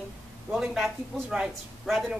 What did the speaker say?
Rolling back people's rights rather than